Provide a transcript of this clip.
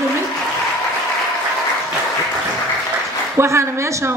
Waxaan meeshaan.